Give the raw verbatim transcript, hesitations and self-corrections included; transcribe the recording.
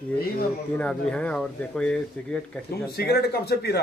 ये, ये तीन आदमी हैं और देखो ये सिगरेट कैसे जलता है। तुम सिगरेट कब से पी रहा?